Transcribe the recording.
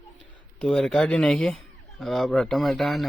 તુવેર કાઢી નાખી. હવે આપણા ટમેટા અને.